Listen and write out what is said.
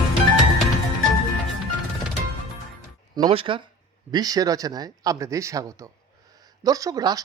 নমস্কার, বিশ্বের রচনায় আপনাদের স্বাগত। দর্শক,